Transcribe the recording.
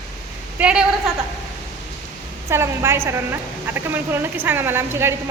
पेड्यावरच आता. चला मग, बाय सर्वांना. आता कमेंट करून नक्की सांगा मला आमची गाडी तुम्हाला.